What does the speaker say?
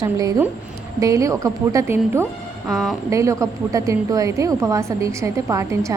లేదు. డైలీ ఒక పూట తింటూ అయితే ఉపవాస దీక్ష అయితే పాటించాలి.